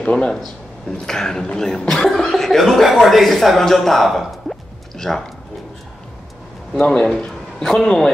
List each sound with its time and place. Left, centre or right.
0.0 s speech: centre
6.8 s a man's voice: left
7.2 s a sound: centre